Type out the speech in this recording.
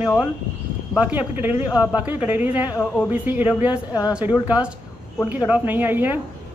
All. बाकी आपकी category, बाकी जो कैटेगरीज हैं OBC, EWS, scheduled caste, उनकी कट ऑफ नहीं आई है।